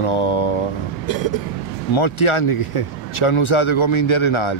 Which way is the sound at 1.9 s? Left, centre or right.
Left.